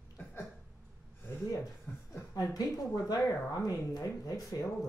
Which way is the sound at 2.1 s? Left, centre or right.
Left.